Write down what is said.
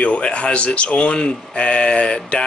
It has its own DAC.